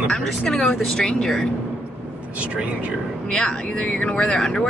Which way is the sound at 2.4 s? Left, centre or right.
Right.